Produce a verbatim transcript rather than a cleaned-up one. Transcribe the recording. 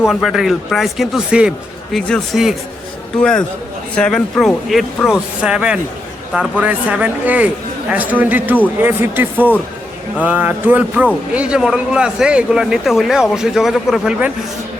One battery price কিন্তু same Pixel six twelve seven Pro eight Pro seven তারপরে seven A S twenty two A fifty four twelve Pro এই যে মডেলগুলো আছে এগুলো নিতে হলে অবশ্যই যোগাযোগ করে ফেলবেন।